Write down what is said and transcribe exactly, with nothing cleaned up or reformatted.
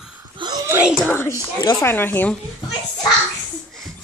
Oh my gosh. Go find Raheem. My socks.